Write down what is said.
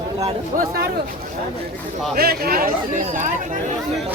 రాడు.